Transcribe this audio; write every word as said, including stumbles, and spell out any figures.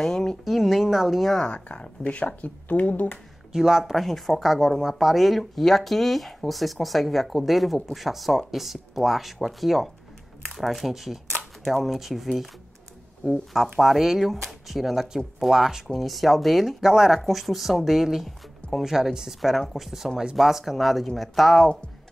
M e nem na linha A, cara. Vou deixar aqui tudo de lado pra gente focar agora no aparelho. E aqui vocês conseguem ver a cor dele. Vou puxar só esse plástico aqui, ó, pra gente realmente ver o aparelho, tirando aqui o plástico inicial dele. Galera, a construção dele, como já era de se esperar, uma construção mais básica, nada de metal.